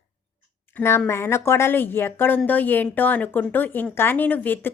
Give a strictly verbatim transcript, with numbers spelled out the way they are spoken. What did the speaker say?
నా మేనకోడలు ఎక్కడుందో ఏంటో అనుకుంటూ ఇంకా నేను వెతుకు.